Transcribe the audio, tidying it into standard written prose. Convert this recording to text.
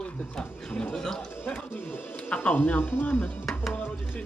다 먹었어? 아까 언니랑 통화하면서.